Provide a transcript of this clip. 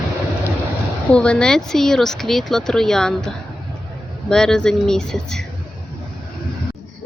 У Венеції розквітла троянда. Березень місяць.